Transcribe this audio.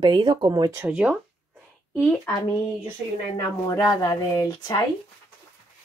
Pedido como he hecho yo. Y a mí, yo soy una enamorada del chai.